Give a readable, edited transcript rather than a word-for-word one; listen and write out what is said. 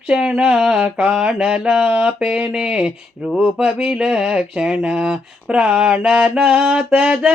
ಕಾಣಲಾಪೆನೆ ರೂಪ ವಿಲಕ್ಷಣ ಪ್ರಾಣನಾಥ.